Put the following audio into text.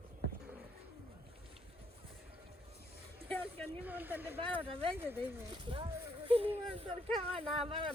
আজকে নিমন্ত্রণে 12টা বেজে দেব, নিমন্ত্রণ খাওয়া না।